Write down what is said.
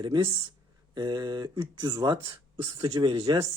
300 watt ısıtıcı vereceğiz.